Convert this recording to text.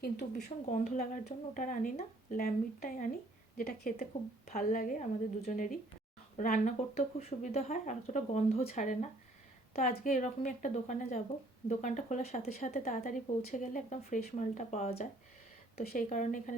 কিন্তু ভীষণ গন্ধ লাগার জন্য ওটা আর আনি না, ল্যাম্ব মিটটাই আনি, যেটা খেতে খুব ভাল লাগে আমাদের দুজনেরই। রান্না করতেও খুব সুবিধা হয় আর অতটা গন্ধও ছাড়ে না। তো আজকে এরকমই একটা দোকানে যাব। দোকানটা খোলার সাথে সাথে তাড়াতাড়ি পৌঁছে গেলে একদম ফ্রেশ মালটা পাওয়া যায়, তো সেই কারণে এখানে।